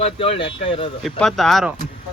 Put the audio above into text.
27 ಲೆಕ್ಕ ಇರೋದು. 26.